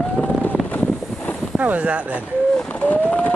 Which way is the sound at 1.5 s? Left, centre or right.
Right.